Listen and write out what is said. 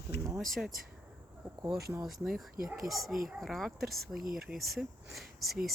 Носять. У кожного з них якийсь свій характер, свої риси, свій.